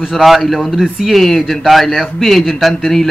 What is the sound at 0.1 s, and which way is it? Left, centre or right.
Speech, centre.